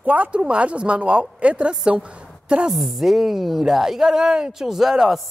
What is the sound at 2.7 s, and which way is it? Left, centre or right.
A woman's voice, centre.